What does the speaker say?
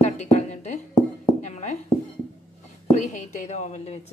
തട്ടിക്കളഞ്ഞിട്ട് നമ്മളെ pre heat ചെയ്ത ഓവനിൽ വെച്ച്.